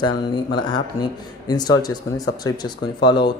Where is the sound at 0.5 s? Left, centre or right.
Centre.